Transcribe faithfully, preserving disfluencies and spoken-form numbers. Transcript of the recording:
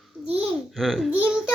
ডিম। হ্যাঁ। ডিম তো।